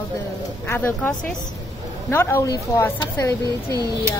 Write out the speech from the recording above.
The other courses, not only for sustainability.